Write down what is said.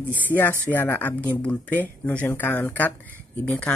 Di si aswè a la ap gen boul pè, nou jwenn 44, ebyen.